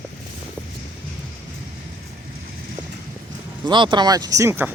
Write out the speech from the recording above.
Знову трамвайчик, сімка.